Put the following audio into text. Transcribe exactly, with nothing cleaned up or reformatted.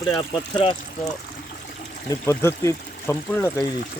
આપણે આ પથરાસની પદ્ધતિ સંપૂર્ણ કરી છે.